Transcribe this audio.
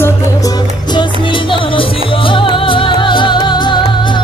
Que es mi linda nación.